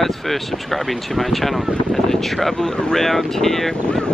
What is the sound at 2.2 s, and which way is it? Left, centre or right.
Speech, centre.